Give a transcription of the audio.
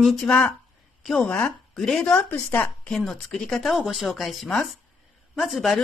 にちは。今日はグレードアップした剣の作り方をご紹介します。まずバル